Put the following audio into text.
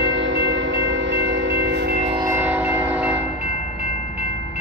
(no speech)